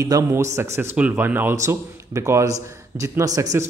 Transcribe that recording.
The most successful one also, because जितना successful